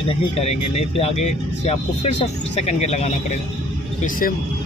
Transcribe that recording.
नहीं करेंगे, नहीं फिर आगे से आपको फिर से सेकंड गियर लगाना पड़ेगा। तो इससे।